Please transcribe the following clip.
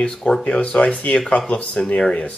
Scorpio. So I see a couple of scenarios.